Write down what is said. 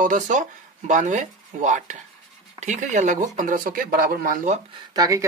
1492 वाट, ठीक है, या लगभग 1500 के बराबर मान लो आप, ताकि।